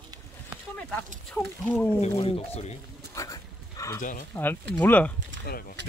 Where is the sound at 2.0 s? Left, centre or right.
Left.